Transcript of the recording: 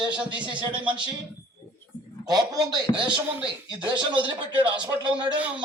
ద్వేషం తీసేసాడు మనిషి. కోపం ఉంది, ద్వేషం ఉంది, ఈ ద్వేషాన్ని వదిలిపెట్టాడు. హాస్పిటల్లో ఉన్నాడు.